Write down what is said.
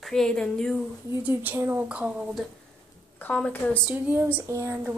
Create a new YouTube channel called Comico Studios, and